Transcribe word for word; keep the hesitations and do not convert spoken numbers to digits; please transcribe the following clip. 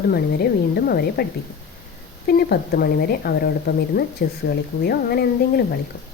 മണിവരെ വീണ്ടും അവരെ പഠിപ്പിക്കും. പിന്നെ പത്ത് മണിവരെ അവരോടൊപ്പം ഇരുന്ന് ചെസ്സ് കളിക്കുകയോ അങ്ങനെ എന്തെങ്കിലും കളിക്കും.